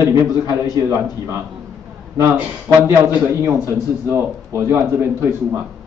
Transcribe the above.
这里面不是开了一些软体吗？那关掉这个应用程式之后，我就按这边退出嘛。